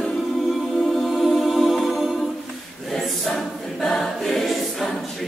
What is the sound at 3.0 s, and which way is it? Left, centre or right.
Choir, centre.